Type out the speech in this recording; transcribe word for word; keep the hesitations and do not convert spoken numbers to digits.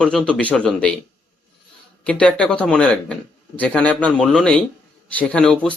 পর্যন্ত বিসর্জন দেই। কিন্তু একটা কথা মনে রাখবেন, যেখানে আপনার মূল্য নেই সেখানে উপস্থিত।